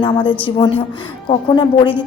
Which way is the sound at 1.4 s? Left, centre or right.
Centre.